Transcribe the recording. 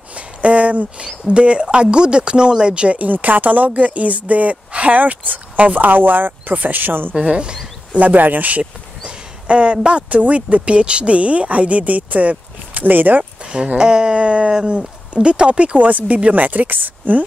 A good knowledge in catalog is the heart of our profession, librarianship. But with the PhD, I did it later, the topic was bibliometrics.